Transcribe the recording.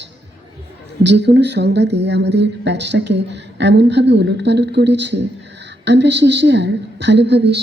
যে কোনো সংবাদে আমাদের ব্যাচটাকে এমনভাবে ওলটপালট করেছে, আমরা শেষে আর ভালোভাবে।